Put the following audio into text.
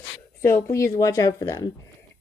So please watch out for them.